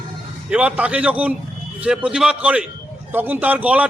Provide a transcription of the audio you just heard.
এবার তাকে যখন সে প্রতিবাদ করে তখন তার গলা।